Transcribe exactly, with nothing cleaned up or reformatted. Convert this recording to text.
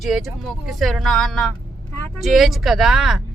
జేజుకు మొక్కేశారు నాన్న, జేజు కదా.